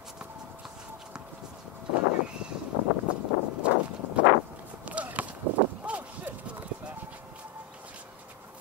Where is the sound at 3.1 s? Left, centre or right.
Centre.